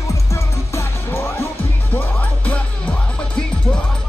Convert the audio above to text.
You a B boy, I'm a black boy, I'm a D boy.